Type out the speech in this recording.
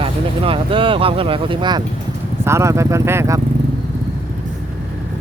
เล็กๆน้อยๆครับเด้อความเคลื่อนไหวของทีมงาน สาวน้อยไปเป็นแพงครับ